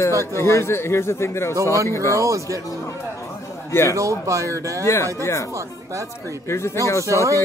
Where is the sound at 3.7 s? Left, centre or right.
Left.